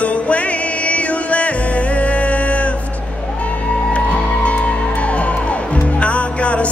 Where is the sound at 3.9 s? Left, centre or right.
Left.